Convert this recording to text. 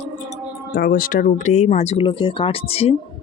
কাগজটার উপরেই মাছগুলোকে কাটছি।